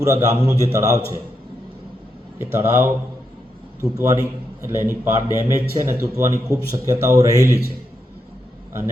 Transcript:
પૂરા ગામનું જે તળાવ છે એ તળાવ તૂટવાની, એટલે એની પાર્ટ ડેમેજ છે ને તૂટવાની ખૂબ શક્યતાઓ રહેલી છે. અને